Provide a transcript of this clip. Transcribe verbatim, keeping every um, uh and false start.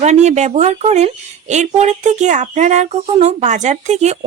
বানিয়ে ব্যবহার করেন, এরপরের থেকে আপনারা আর কখনো বাজার থেকে।